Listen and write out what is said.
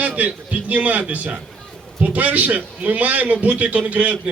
Підніматися. По-перше, ми маємо бути конкретними.